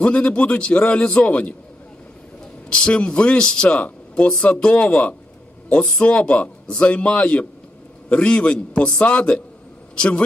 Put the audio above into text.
Вони не будуть реалізовані. Чим вища посадова особа займає рівень посади, чим